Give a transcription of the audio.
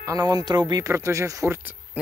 Ano, on troubí, protože furt.